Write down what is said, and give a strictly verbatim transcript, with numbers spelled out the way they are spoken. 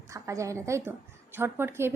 থাকা যায় না, তাই তো? ঝটপট খেয়ে।